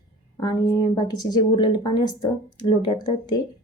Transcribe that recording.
आणि बाकीचे जे उरलेलं पाणी असतं लोट्यातलं ते.